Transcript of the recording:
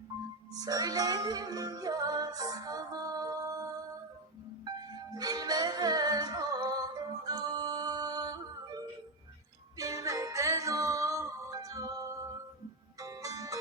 Söyledim ya sana, bilmeden oldu, bilmeden oldu.